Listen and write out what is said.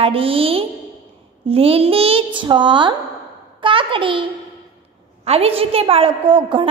લીલી છમ કાકડી. આવી જ રીતે બાળકો ઘણા.